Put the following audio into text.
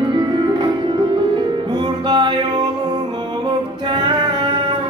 Burada yolum olub.